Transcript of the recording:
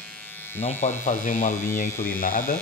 Não pode fazer uma linha inclinada.